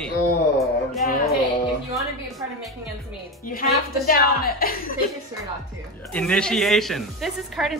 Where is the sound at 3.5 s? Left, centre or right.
Left.